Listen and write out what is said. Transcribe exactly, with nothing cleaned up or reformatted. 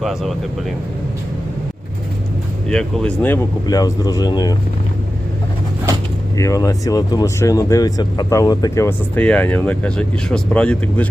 Показувати, блін. Я колись Ниву купляв з дружиною. І вона сіла в ту машину, дивиться, а там от таке ось состояние. Вона каже: "І що, справді ти будеш